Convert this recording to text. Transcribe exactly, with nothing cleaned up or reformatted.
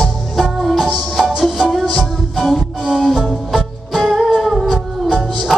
Nice to feel something new. New moves.